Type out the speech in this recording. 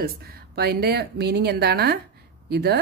അപ്പം അതിന്റെ മീനിങ് എന്താണ്? ഇത്.